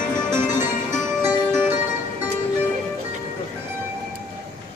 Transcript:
(no speech)